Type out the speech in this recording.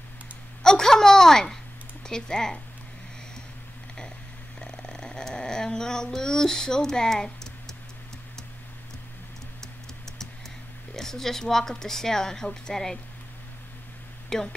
Oh, come on! I'll take that. I'm gonna lose so bad. I guess I'll just walk up the sail and hope that I don't.